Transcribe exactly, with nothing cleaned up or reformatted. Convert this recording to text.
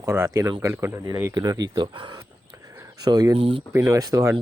Okra, tinanggal ko na, nilagay ko na rito. So, yun, pinuwestuhan.